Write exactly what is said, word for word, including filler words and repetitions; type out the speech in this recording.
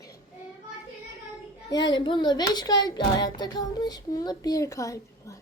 Yani bunda beş kalpli hayatta kalmış, bunda bir kalbi var.